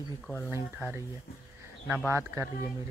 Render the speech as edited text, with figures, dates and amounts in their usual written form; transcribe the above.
भी कॉल नहीं उठा रही है, ना बात कर रही है मेरे।